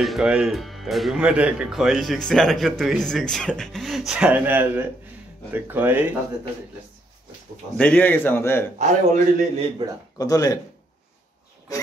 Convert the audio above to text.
খয় roommate একটা খয় শিখছে আর একটা তুই শিখছে, চায়না আসে তো খয়। দেরি হয়ে গেছে আমাদের। আরে অলরেডি লেট বেড়া। কত লেট?